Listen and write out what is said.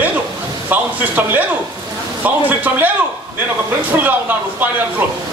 లేదు, sound system లేదు, sound system లేదు. నేను ఒక ప్రిన్సిపల్ గా ఉన్నాను ఉస్మానియాలో.